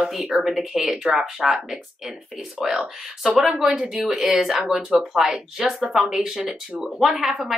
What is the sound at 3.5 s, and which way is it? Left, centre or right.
Speech, centre.